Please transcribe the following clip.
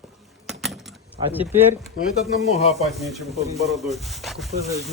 А теперь Но этот намного опаснее, чем тот с бородой.